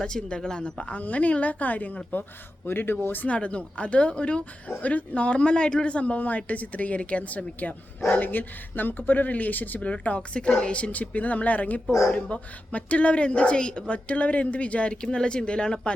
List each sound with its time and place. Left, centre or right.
0.0 s speech: centre; by 2.0 s left
2.6 s speech: left
3.2 s speech: left
9.9 s speech: left